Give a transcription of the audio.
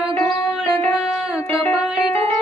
घोळ घ कपाळी.